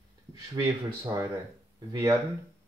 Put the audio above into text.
Schwefelsäure werden.